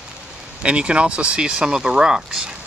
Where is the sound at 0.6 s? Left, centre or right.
Right.